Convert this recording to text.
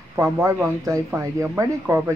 ความไว้วางใจฝ่ายเดียวไม่ได้ก่อประ